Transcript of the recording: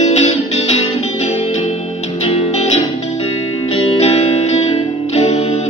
(no speech)